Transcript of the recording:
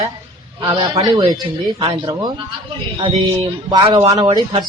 ఆమె పని పోయి వచ్చింది సాయంత్రము. అది బాగా వాన పడి.